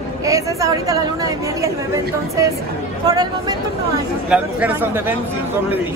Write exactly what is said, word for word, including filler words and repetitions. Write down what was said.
Esa es ahorita la luna de miel y el bebé, entonces por el momento no hay. Las mujeres son de Venus y los hombres de